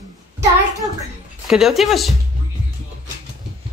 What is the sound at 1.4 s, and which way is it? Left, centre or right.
Speech, centre.